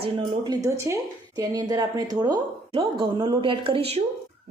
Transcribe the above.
બાજરીનો લોટ લીધો છે, તેની અંદર આપણે થોડો ઘઉંનો લોટ એડ કરીશું.